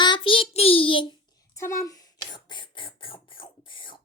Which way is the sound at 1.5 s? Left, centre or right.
Centre.